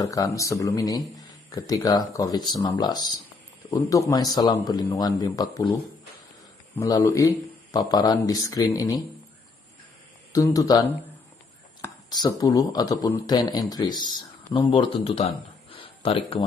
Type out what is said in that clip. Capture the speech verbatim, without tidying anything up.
Sebelum ini ketika COVID sembilan belas. Untuk MySalam Perlindungan B empat puluh, melalui paparan di skrin ini, tuntutan sepuluh ataupun sepuluh entries, nombor tuntutan, tarikh.